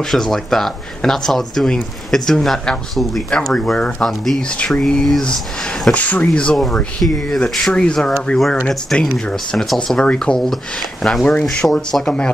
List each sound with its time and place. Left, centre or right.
0.1 s speech: centre
5.9 s speech: left